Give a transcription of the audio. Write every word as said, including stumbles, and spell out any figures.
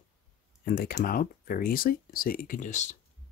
And they come out very easily. So you can just